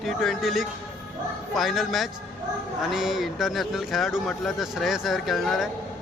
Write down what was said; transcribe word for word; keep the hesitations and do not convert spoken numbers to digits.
T twenty league final match आणि international खेळाडू म्हटलं तर श्रेयस अय्यर खेळणार आहे.